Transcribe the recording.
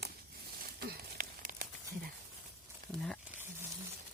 นี่นะ นะ